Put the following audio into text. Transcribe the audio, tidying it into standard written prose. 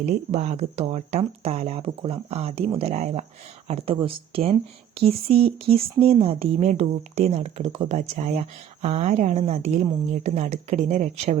Bag തോട്ടം, താലാബ് കുളം ആദി മുതലായവ. അടുത്ത ക്വസ്റ്റ്യൻ, കിസ്നെ നദിമേ ഡൂബ്തെ നടുക്കട് കോ ബചായ? ആരാണ് നദിയിൽ മുങ്ങിയിട്ട് നടുക്കടിനെ രക്ഷപ്പെടുത്തിയത്?